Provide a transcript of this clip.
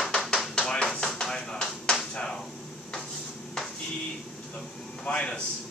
Is minus I naught d tau e to the minus.